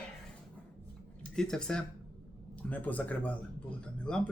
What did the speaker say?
І це все ми позакривали. Були там і лампочки.